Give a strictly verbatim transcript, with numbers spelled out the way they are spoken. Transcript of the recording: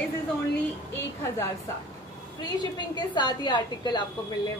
Is only एक हजार साठ, फ्री शिपिंग के साथ ये आर्टिकल आपको मिलने।